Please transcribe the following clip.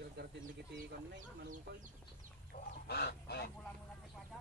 Garden dagiti kanay, manukay.